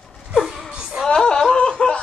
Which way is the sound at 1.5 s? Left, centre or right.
Left.